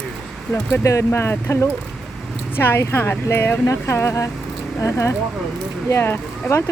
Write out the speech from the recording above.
เราก็เดินมาทะลุชายหาดแล้วนะคะอ่าฮะ Yeah, I want.